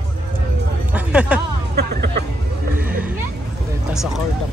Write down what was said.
Dito sa Corda.